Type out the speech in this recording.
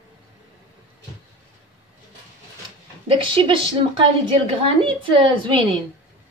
داكشي باش المقالي ديال الغرانيت زوينين.